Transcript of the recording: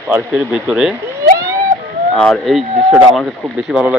পার্কের ভিতরে। আর এই দৃশ্যটা আমার কাছে খুব বেশি ভালো লাগে।